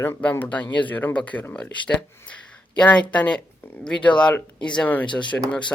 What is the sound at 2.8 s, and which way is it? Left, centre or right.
Speech, centre.